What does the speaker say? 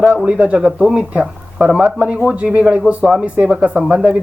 ಉಳಿದ ಜಗತ್ತು ಮಿಥ್ಯ. ಪರಮಾತ್ಮನಿಗೂ ಜೀವಿಗಳಿಗೂ ಸ್ವಾಮಿ ಸೇವಕ ಸಂಬಂಧವಿದೆ.